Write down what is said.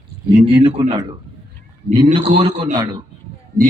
నిన్ను ఎన్నుకున్నాడు, నిన్ను కోరుకున్నాడు. నీ.